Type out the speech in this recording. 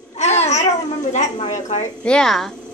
I don't remember that in Mario Kart. Yeah.